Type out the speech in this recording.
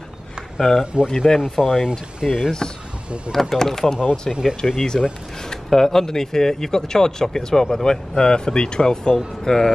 What you then find is, we have got a little thumb hole so you can get to it easily. Underneath here, you've got the charge socket as well, by the way, for the 12 volt.